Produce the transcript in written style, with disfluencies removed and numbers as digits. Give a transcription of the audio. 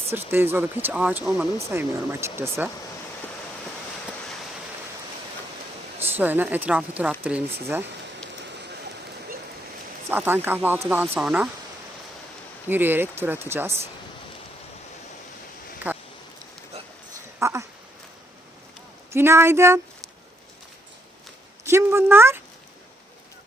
Sırf deniz olup hiç ağaç olmadığını sevmiyorum açıkçası. Şöyle etrafı tur attırayım size. Zaten kahvaltıdan sonra yürüyerek tur atacağız. Aa. Günaydın. Kim bunlar?